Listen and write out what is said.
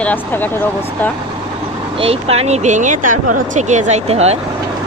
রাস্তাঘাটের অবস্থা, এই পানি ভেঙে তারপর হচ্ছে গিয়ে যাইতে হয়।